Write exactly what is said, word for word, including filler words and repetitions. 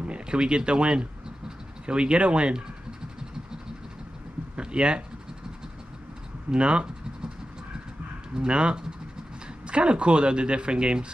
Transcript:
Can we get the win? Can we get a win? Not yet. No. No. It's kind of cool though, the different games.